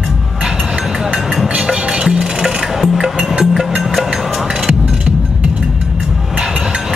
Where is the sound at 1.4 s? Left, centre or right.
Centre.